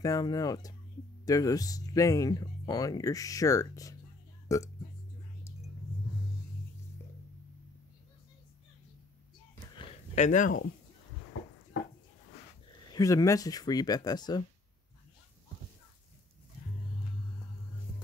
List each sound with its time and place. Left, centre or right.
0.0 s speech: centre
9.8 s a sound: left
12.9 s speech: centre